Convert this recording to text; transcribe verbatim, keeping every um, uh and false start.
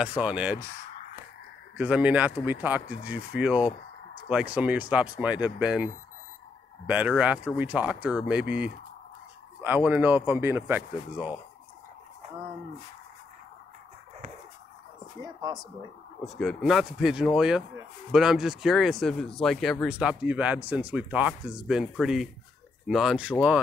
On edge? Because, I mean, after we talked, did you feel like some of your stops might have been better after we talked? Or maybe, I want to know if I'm being effective is all. Um, yeah, possibly. That's good. Not to pigeonhole you, Yeah. but I'm just curious if it's like every stop that you've had since we've talked has been pretty nonchalant.